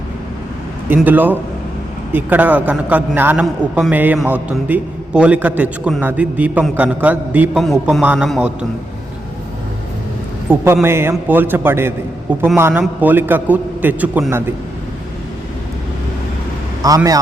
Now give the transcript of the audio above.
ఇందులో ఇక్కడ కనుక జ్ఞానం ఉపమేయం అవుతుంది. పోలిక తెచ్చుకున్నది దీపం కనుక దీపం ఉపమానం అవుతుంది. ఉపమేయం పోల్చబడేది, ఉపమానం పోలికకు తెచ్చుకున్నది. ఆమె.